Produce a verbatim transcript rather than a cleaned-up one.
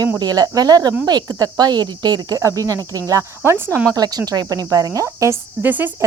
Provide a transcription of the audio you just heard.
முடியலை, விலை ரொம்ப எக்குத்தப்பாக ஏறிட்டே இருக்குது அப்படின்னு நினைக்கிறீங்களா? ஒன்ஸ் நம்ம கலெக்ஷன் ட்ரை பண்ணி பாருங்கள். Yes, this is.